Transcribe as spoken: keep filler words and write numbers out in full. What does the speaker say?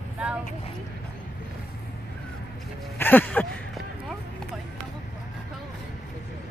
No.